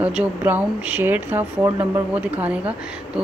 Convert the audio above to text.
जो brown shade था 4 number वो दिखाने का। तो।